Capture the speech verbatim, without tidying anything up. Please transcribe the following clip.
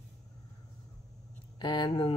And then